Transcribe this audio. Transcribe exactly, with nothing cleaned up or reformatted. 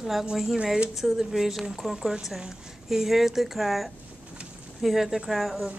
When he made it to the bridge in Concord Town, he heard the cry. He heard the cry of.